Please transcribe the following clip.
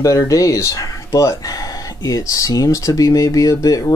Better days, but it seems to be maybe a bit